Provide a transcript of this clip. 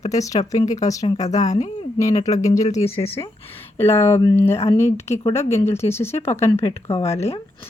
లేకపోతే స్టఫింగ్కి కష్టం కదా అని నేను ఇట్లా గింజలు తీసేసి ఇలా అన్నిటికీ కూడా గింజలు తీసేసి పక్కన పెట్టుకోవాలి.